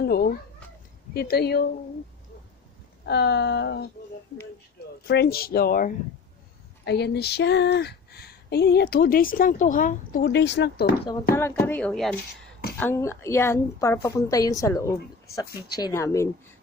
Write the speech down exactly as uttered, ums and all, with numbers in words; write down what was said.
Ano, dito yung uh, French door. Ayan na siya. Ayan, yan. Two days lang to ha. Two days lang to. Samantalang kami, oh, yan. Ang, yan, para papunta yun sa loob, sa kitchen namin.